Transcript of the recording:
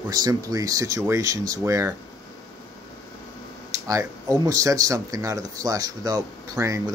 Or simply situations where I almost said something out of the flesh without praying,